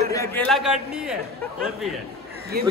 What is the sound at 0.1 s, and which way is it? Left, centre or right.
Speech, centre.